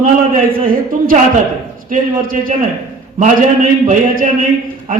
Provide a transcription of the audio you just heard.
कोणाला द्यायचं हे तुमच्या हातात आहे, स्टेजवरच्याच्या नाही, माझ्या नाही, भैयाच्या नाही. आणि.